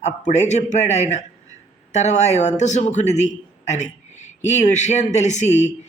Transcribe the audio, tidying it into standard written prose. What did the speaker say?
అప్పుడే చెప్పాడు ఆయన, తర్వాయి వంతు సుముఖునిది అని. ఈ విషయం తెలిసి